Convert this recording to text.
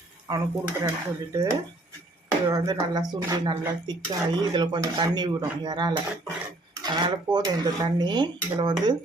அவனுக்கு கொடுக்குறேன்னு சொல்லிட்டு இது வந்து நல்லா சுண்டி நல்லா திக்காகி இதில் கொஞ்சம் தண்ணி விடும் இறால. அதனால் போதும் இந்த தண்ணி. இதில் வந்து.